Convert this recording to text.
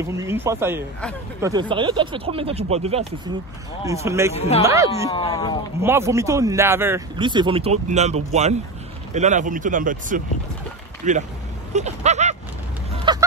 Vomi une fois, ça y est. Toi, t'es sérieux? Toi, tu fais trop le mec, toi, tu bois deux verres, c'est fini. Il faut le mec mal, lui. Moi, vomito never. Lui, c'est vomito number one. Et là, on a vomito number two. Lui, là.